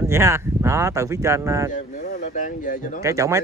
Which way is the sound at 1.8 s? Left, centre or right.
Left.